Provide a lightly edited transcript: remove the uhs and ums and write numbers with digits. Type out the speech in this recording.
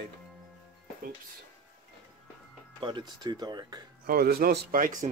Oops. But it's too dark. Oh, there's no spikes in